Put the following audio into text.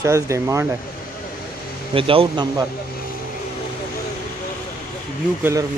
50 demand है, without number, blue colour में।